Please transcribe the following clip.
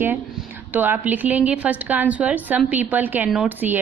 है। तो आप लिख लेंगे फर्स्ट का answer, some people can not see.